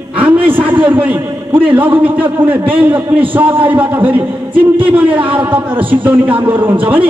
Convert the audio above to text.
हाम्रै साथीहरू पनि कुनै लघुवित्त, कुनै ब्याङ्क र कुनै सहकारीबाट फेरि चिम्टी बनेर आएर तपाईँहरू सिद्धाउने काम गर्नुहुन्छ भने।